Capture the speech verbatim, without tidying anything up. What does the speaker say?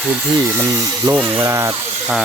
พื้นที่มันโล่งเวลาอ่า